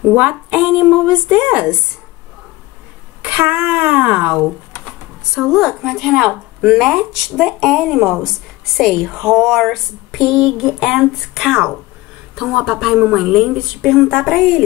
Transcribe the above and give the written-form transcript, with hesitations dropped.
What animal is this? Cow. So look, Maternal, match the animals. Say horse, pig and cow. Então, ó, papai e mamãe, lembre-se de perguntar para eles.